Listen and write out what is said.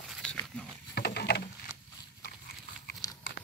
Surat naon.